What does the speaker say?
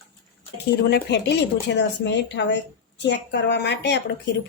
ખીરુંને fatty લીધું છે 10 minute. હવે ચેક કરવા માટે આપણું ખીરું.